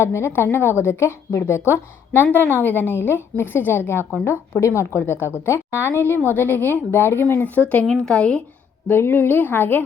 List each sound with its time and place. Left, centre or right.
0.0 s a woman's voice: left; by 8.4 s centre
8.9 s a woman's voice: left